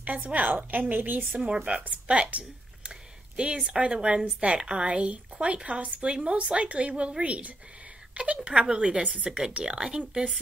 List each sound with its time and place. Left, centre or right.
0.3 s a woman's voice: right
1.3 s a woman's voice: right